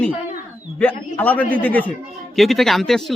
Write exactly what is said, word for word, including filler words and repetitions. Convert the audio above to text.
বে- আলাপের দিক দিয়ে গেছে। কেউ কি তাকে আনতে এসেছিল?